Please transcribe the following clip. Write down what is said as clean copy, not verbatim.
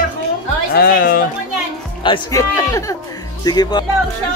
Oh, isa sa mo niyan. Ah, sige. Sige po. Hello,